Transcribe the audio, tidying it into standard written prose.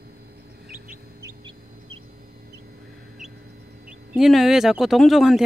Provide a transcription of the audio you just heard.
니는 왜 자꾸 동족한테